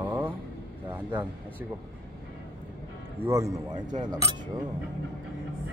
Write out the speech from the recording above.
자, 한잔 하시고. 이왕이면 와인잔에 담으셔.